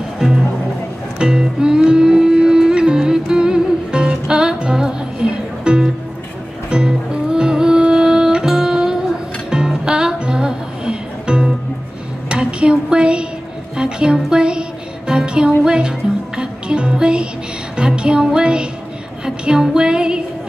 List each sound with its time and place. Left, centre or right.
0.2 s music: centre
12.3 s a sound: right
13.7 s music: centre